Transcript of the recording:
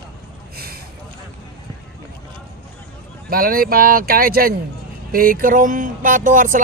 បាទ ឥឡូវនេះបាល់កែចេញពីក្រុមបាល់ទាត់។